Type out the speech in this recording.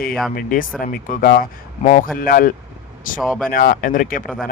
ചെയ്യാൻ വേണ്ടി ശ്രമിക്കുക. മോഹൻലാൽ, ശോഭന എന്നൊക്കെ പ്രധാന.